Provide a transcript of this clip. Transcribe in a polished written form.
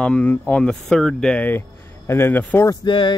On the third day. And then the fourth day,